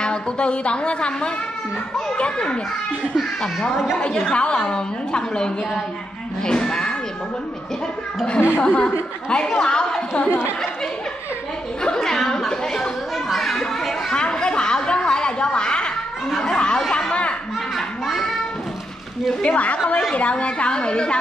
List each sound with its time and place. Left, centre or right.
0.0 s a woman's voice: left
3.7 s a woman's voice: centre
4.0 s speech: left
8.6 s speech: left
11.8 s a sound: centre
13.3 s chatter: centre
14.1 s a sound: left
16.5 s chatter: left
17.1 s a sound: left
18.0 s a child's voice: centre
19.4 s a woman's voice: left